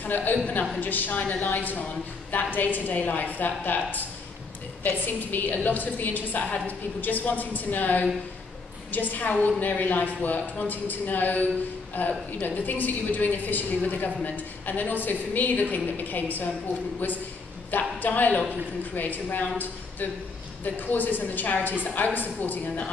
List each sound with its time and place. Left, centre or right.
0.0 s a woman's voice: left
20.6 s a woman's voice: left